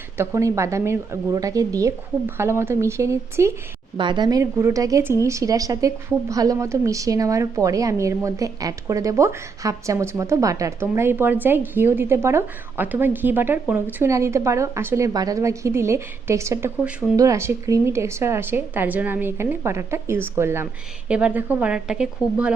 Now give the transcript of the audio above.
তখন এই বাদামের গুঁড়োটাকে দিয়ে খুব ভালো মতো মিশিয়ে নিচ্ছি। বাদামের গুঁড়োটাকে চিনির শিরার সাথে খুব ভালো মতো মিশিয়ে নেওয়ার পরে আমি এর মধ্যে অ্যাড করে দেবো হাফ চামচ মতো বাটার। তোমরা এই পর্যায়ে ঘিও দিতে পারো অথবা ঘি বাটার কোনো কিছু না দিতে পারো। আসলে বাটার বা ঘি দিলে টেক্সচারটা খুব সুন্দর আসে, ক্রিমি টেক্সচার আসে, তার জন্য আমি এখানে বাটারটা ইউজ করলাম। এবার দেখো বাটারটাকে খুব ভালো